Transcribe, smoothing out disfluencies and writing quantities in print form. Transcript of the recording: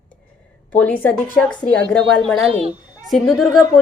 Police अधीक्षक श्री अग्रवाल म्हणाले, सिंधुदुर्ग.